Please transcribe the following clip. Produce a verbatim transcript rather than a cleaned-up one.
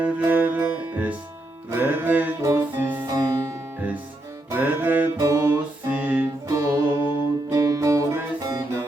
Re, re, es, re, re, do, si, si, es, re, re, do, si, do, do, do, re, si, la.